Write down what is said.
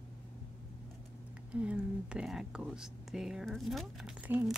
And that goes there. No, I think.